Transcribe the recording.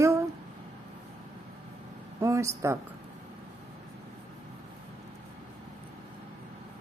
Ось так.